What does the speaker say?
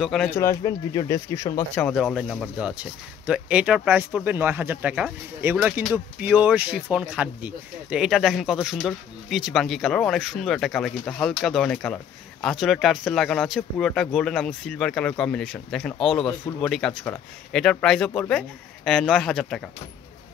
দোকানে চলে আসবেন, ভিডিও ডেসক্রিপশন বক্সে আমাদের অনলাইন নাম্বার দেওয়া আছে। তো এটার প্রাইস পড়বে 9000 টাকা। এগুলো কিন্তু পিওর শিফন খাদ্দি। তো এটা দেখেন কত সুন্দর পিচ বাঙ্গি কালার, অনেক সুন্দর একটা কালার কিন্তু, হালকা ধরনের কালার। আঁচলের টার্সেল লাগানো আছে, পুরোটা গোল্ডেন এবং silver colour combination. দেখেন all over full body কাজ করা। এটার প্রাইসও পড়বে 9000 টাকা।